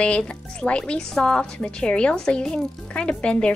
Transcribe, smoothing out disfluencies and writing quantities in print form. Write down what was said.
With slightly soft material, so you can kind of bend their